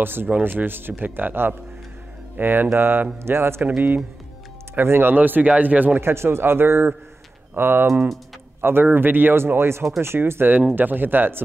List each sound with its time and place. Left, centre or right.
0.0 s speech: right
0.3 s speech: right
3.3 s speech: right
4.7 s speech: right
5.9 s speech: right
9.5 s speech: right
10.7 s speech: right